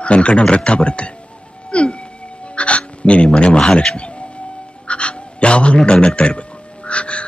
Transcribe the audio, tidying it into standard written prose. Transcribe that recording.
ನನ್ನ ಕಣ್ಣಲ್ಲಿ ರಕ್ತ ಬರುತ್ತೆ. ನೀನ್ ಈ ಮನೆ ಮಹಾಲಕ್ಷ್ಮಿ, ಯಾವಾಗ್ಲೂ ನಗ್ನಗ್ತಾ ಇರ್ಬೇಕು.